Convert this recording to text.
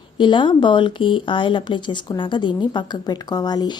ఇలా బౌల్కి oil apply చేసుకున్నాక దీన్ని పక్కకు పెట్టుకోవాలి.